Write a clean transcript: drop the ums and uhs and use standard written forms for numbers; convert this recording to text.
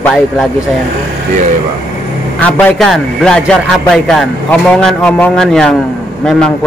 Baik lagi sayangku. Iya, Pak. Abaikan, belajar abaikan omongan-omongan yang memang.